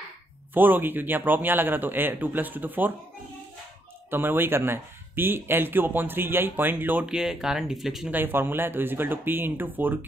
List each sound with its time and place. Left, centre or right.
0.6 s speech: right
4.1 s speech: right
7.1 s speech: centre
8.1 s speech: right